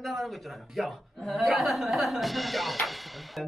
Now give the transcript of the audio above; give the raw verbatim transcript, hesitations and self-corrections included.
나가는 거 있잖아요. 야, 야, 야.